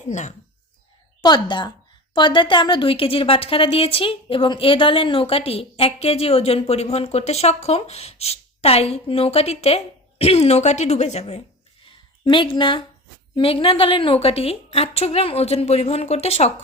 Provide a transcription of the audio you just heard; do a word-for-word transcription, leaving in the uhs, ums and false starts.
না। পদ্মা। পদ্মাতে আমরা দুই কেজির বাটখারা দিয়েছি এবং এ দলের নৌকাটি এক কেজি ওজন পরিবহন করতে সক্ষম, তাই নৌকাটিতে নৌকাটি ডুবে যাবে। মেঘনা। মেঘনা দলের নৌকাটি আটশো গ্রাম ওজন পরিবহন করতে সক্ষম।